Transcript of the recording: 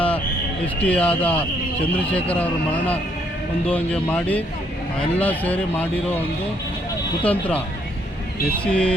ST ಆದ ಚಂದ್ರಶೇಖರ್ ಅವರ ಮರಣ ಹೊಂದುವಂಗೆ ಮಾಡಿ ಎಲ್ಲ ಸೇರಿ ಮಾಡಿರೋ ಒಂದು ಕುತಂತ್ರ. SC.